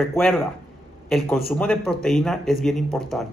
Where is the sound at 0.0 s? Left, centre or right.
Centre.